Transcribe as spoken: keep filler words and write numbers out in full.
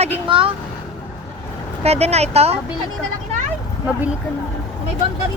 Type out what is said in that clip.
Saging mo? Pwede na ito? Mabili ka. Lang, inay. Mabili ka na. May boundary.